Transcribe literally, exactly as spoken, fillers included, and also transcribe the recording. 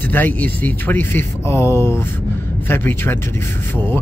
Today is the twenty-fifth of February twenty twenty-four.